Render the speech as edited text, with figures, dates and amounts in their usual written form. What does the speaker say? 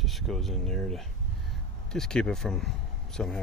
Just goes in there to just keep it from somehow.